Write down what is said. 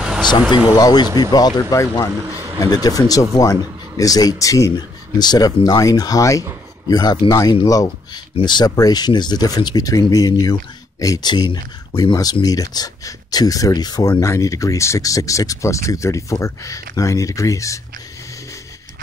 Something will always be bothered by 1, and the difference of 1 is 18. Instead of 9 high, you have 9 low. And the separation is the difference between me and you, 18. We must meet it. 234, 90 degrees, 666 plus 234, 90 degrees.